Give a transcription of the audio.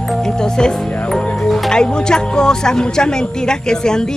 Entonces, hay muchas cosas, muchas mentiras que se han dicho.